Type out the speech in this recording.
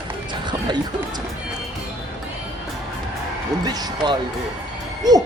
잠깐만, 이거 좀 뭔데 슈바 이거. 오!